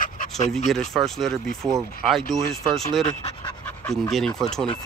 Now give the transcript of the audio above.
So if you get his first litter before I do his first litter, you can get him for 24.